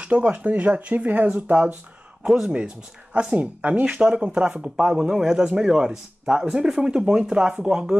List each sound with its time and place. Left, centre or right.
0.0 s speech: right
2.2 s speech: centre
2.5 s speech: right